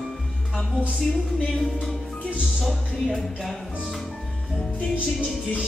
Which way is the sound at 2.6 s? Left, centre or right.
Centre.